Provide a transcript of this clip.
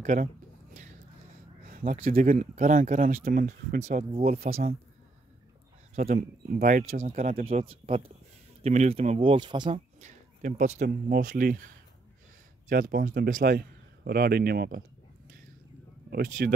کران۔ لۄکچہِ دِگَن کران کران چھِ تِمَن کُنہِ ساتہٕ وول پھسان۔ ییٚمہِ ساتہٕ تِم بایٹ چھِ آسان کران، تَمہِ ساتہٕ پَتہٕ ییٚلہِ تِمَن وول چھُ پھسان، تَمہِ پَتہٕ چھِ تِم موسٹلی زیادٕ پَہَن چھِ تِم بِسلاے راڈٕے نِوان پَتہٕ۔ أسۍ چھِ۔